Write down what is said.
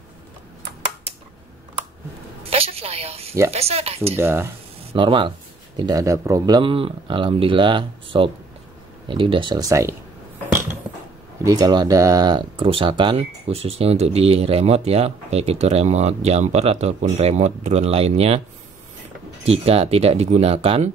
Ya, sudah normal, tidak ada problem, alhamdulillah solved. Jadi udah selesai. Jadi kalau ada kerusakan khususnya untuk di remote ya, baik itu remote jumper ataupun remote drone lainnya, jika tidak digunakan.